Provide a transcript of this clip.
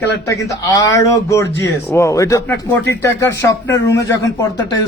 কালারটা কিন্তু আরো গর্জিয়াস। Wow, এটা আপনার কোটি টাকার স্বপ্নের রুমে যখন পর্দাটা।